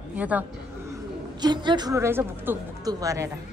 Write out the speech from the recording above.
यो त झन् ठुलो रहेछ, भुक्तुक भुक्तुक भरेर।